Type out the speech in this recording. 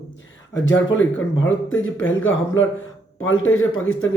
আর যার ফলে, কারণ ভারতে যে পেহেলগাঁ হামলার পাল্টা হিসেবে পাকিস্তান।